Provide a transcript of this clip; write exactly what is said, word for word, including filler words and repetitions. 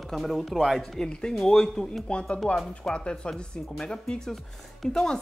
Câmera ultra-wide ele tem oito, enquanto a do A vinte e quatro é só de cinco megapixels. Então,